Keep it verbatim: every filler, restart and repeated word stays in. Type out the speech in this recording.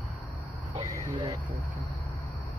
He left.